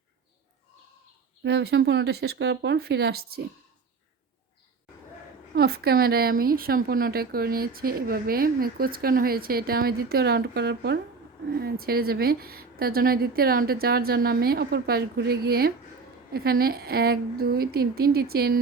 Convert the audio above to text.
এভাবে সম্পূর্ণটা শেষ করার পর ফিরে আসছি। অফ ক্যামেরায় আমি সম্পূর্ণটা করে নিয়েছি। এভাবে কোচকানো হয়েছে। এটা আমি দ্বিতীয় রাউন্ড করার পর ছেড়ে যাবে। তার জন্য দ্বিতীয় রাউন্ডে যাওয়ার জন্য আমি অপর পাশ ঘুরে গিয়ে এখানে 1 2 3 তিনটি চেন।